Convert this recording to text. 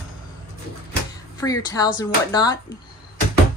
For your towels and whatnot.